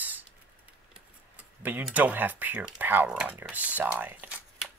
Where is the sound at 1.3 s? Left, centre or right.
Right.